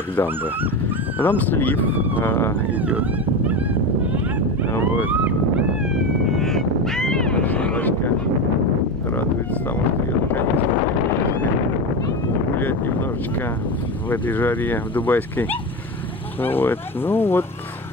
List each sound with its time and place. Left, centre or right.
1.2 s speech: left
2.8 s speech: centre
5.1 s a sound: centre
5.9 s a sound: centre
7.4 s boat: centre
12.5 s wind noise: left
14.1 s speech: left
16.4 s speech: left